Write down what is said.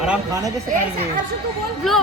आराम खाना कैसे खाएंगे?